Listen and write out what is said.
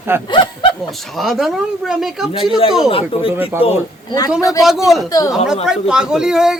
অসাধারণ মেকআপ ছিল তো। প্রথমে পাগল, আমরা প্রায় পাগলই হয়ে।